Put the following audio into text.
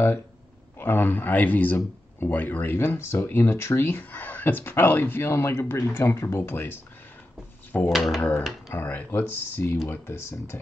Ivy's a white raven, so in a tree, it's probably feeling like a pretty comfortable place for her. All right, let's see what this entails.